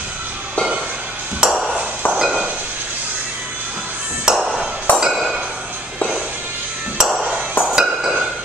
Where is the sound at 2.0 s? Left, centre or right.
Left.